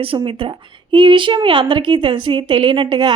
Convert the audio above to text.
సుమిత్ర. ఈ విషయం మీ అందరికీ తెలిసి తెలియనట్టుగా.